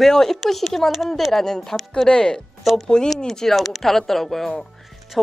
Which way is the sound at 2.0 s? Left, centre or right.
Centre.